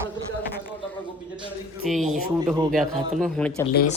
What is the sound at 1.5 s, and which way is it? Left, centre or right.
A woman's voice, centre.